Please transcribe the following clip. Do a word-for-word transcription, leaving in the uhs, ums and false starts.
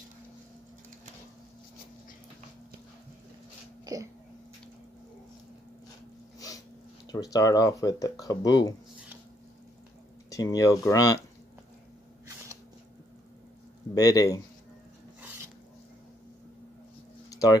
Okay. So we start off with the Kabu, Team Yell Grunt, Bede, Star.